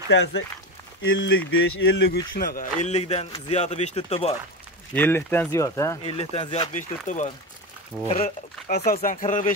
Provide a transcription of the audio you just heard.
Bittasi 55, 53 shunaqa. 50 dan ziyodi 5 ta bor. 50 dan ziyod, ha? 50 dan ziyod 5 ta bor. Asosan 45.